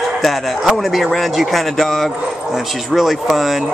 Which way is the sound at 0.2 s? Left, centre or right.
Centre.